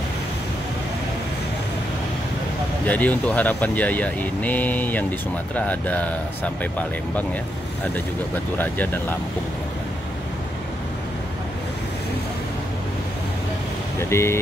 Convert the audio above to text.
Jadi untuk Harapan Jaya ini yang di Sumatera ada sampai Palembang ya, ada juga Baturaja dan Lampung teman-teman. Jadi